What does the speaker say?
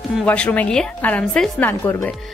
ওয়াশরুমে গিয়ে আরামসে স্নান করবে।